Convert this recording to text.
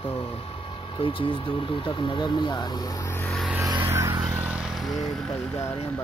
तो कोई चीज़ दूर दूर तक नज़र नहीं आ रही है। ये एक भाई जा रहे हैं।